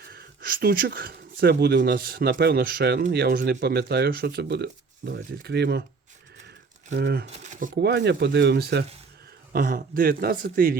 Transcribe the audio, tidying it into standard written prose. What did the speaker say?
Штучок. Це буде у нас, напевно, шен. Я вже не пам'ятаю, що це буде. Давайте відкриємо пакування, подивимося. Ага, 19 рік.